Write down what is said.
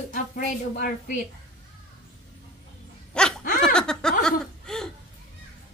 Afraid of our feet.